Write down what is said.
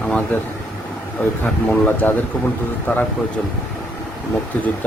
আমাদের ওই খাটমোল্লা যাদেরকে বলতেছে তারা কয়জন মুক্তিযোদ্ধা।